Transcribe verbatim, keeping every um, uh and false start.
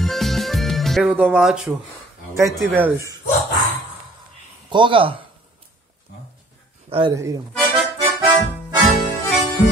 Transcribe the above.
Eno domaću. Kaj ti veliš? Koga? Ajde, idemo.